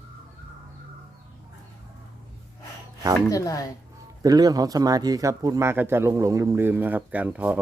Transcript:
ถาม ไม่เป็นไร เป็นเรื่องของสมาธิครับ พูดมากก็จะหลงหลงลืมลืมๆนะครับ การทอ